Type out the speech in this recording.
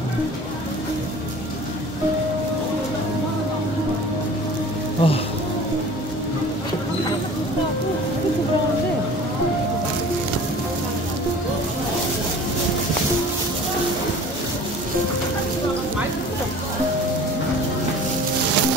아.